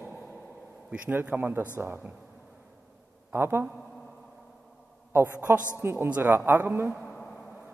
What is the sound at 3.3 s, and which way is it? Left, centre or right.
Speech, right.